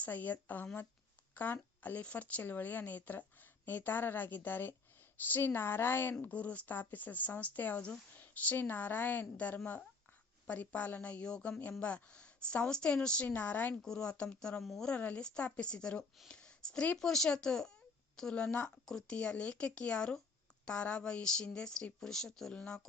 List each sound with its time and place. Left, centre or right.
0.0 s speech: left
6.1 s speech: centre
10.4 s speech: left
13.8 s speech: centre
14.6 s speech: centre
14.8 s speech: centre